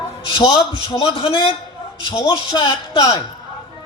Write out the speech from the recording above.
সব সমাধানের সমস্যা একটাই।